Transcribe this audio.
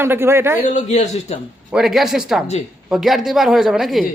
কি ভাই এটা? এটা হলো গিয়ার সিস্টেম। ওটা গিয়ার সিস্টেম? জি। ও গিয়ার দিবার হয়ে যাবে নাকি?